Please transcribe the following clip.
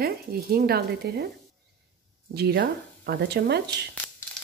ये हींग डाल देते हैं, जीरा आधा चम्मच।